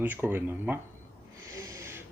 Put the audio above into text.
Значку видно. Ма.